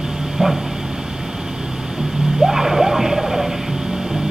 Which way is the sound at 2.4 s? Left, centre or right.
Centre.